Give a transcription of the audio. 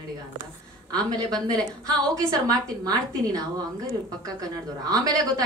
ಕನ್ನಡಿಗ ಅಂತ. ಆಮೇಲೆ ಬಂದ್ಮೇಲೆ ಹಾ ಓಕೆ ಸರ್ ಮಾಡ್ತೀನಿ ಮಾಡ್ತೀನಿ, ನಾವು ಹಂಗಾರೆ ಇವ್ರು ಪಕ್ಕ ಕನ್ನಡದವ್ರು. ಆಮೇಲೆ ಗೊತ್ತಾಯ್ತು.